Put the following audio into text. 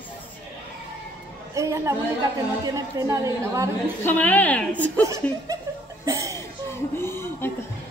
Ella es la única que no tiene pena de grabar. Jamás. Ahí está.